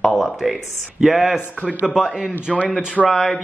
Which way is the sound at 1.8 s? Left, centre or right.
Right.